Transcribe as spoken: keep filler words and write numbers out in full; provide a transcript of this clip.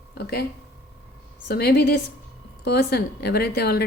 Okay, so maybe this person ఎవరైతే already.